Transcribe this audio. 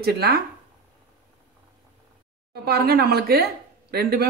வச்சிடலாம். இப்போ பாருங்கள், நம்மளுக்கு ரெண்டுமே.